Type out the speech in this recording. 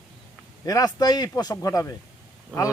এ রাস্তায় প্রসব ঘটাবে।